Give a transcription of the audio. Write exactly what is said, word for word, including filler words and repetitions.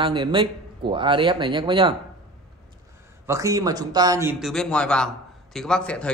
Nền mic của a đê ép này nhé các bác nhá. Và khi mà chúng ta nhìn từ bên ngoài vào thì các bác sẽ thấy.